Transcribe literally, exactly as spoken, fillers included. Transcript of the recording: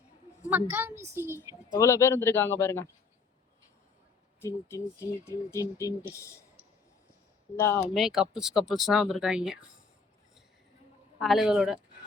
எவ்வளோ பேர் வந்திருக்காங்க பாருங்க. டின் டின் டின் டின் டின் டின் டின். எல்லாமே கப்புள்ஸ் கப்புள்ஸ் தான் வந்திருக்காங்க ஆளுகளோட.